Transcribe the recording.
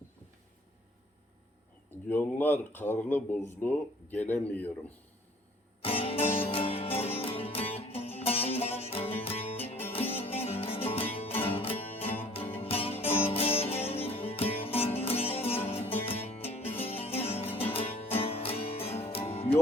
Yollar karlı buzlu, gelemiyorum.